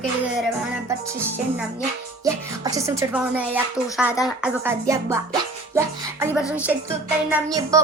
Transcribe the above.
Kiedy ona patrzy się na mnie, yeah. Oczy są czerwone jak tu szatan, adwokat diabła, yeah. Oni patrzą się tutaj na mnie, bo